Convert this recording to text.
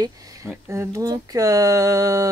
Ouais. Donc.